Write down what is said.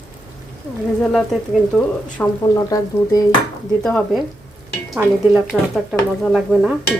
রেজালাতে কিন্তু সম্পূর্ণটা দুধেই দিতে হবে, পানি দিলে আপনার অত একটা মজা লাগবে না।